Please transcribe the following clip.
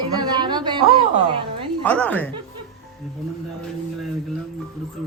அதானே. கொண்டு வந்தாலும் நீங்களே இதுக்கெல்லாம் கொடுத்து.